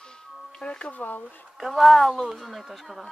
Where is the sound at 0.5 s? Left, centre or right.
Left.